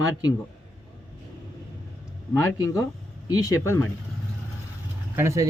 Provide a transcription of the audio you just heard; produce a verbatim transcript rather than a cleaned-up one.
Marking marking ಈ ಶೇಪಲ್ಲಿ ಮಾಡಿ. ಕಾಣಿಸ್ತಾ.